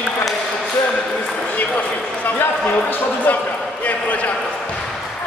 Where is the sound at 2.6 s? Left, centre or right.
Left.